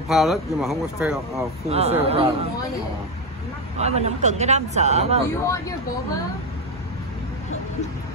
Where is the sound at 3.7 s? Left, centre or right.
Right.